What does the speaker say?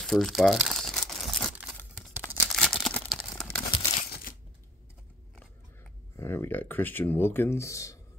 First box. All right, we got Christian Wilkins.